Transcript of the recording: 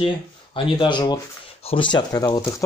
Они даже вот хрустят, когда вот их